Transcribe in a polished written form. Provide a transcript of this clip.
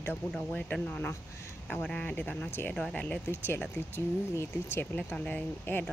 ဒီပုၢ်ဒီဝဲၢ်တနီၤနီၤ, အဝဲဒၣ်ဒ်သိးနီၢ်ဆံးအဲၣ်ဒိးဝဲဒၣ်လၢသုဆဲးလီၤသုစုဂ့ၤ သုဆဲးဖဲလဲၣ်တီၤလၢအဲၣ်ဒိး